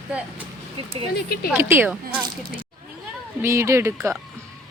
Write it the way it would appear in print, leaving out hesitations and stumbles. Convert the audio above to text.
കിട്ടിയോ? വീഡിയോ എടുക്കുക.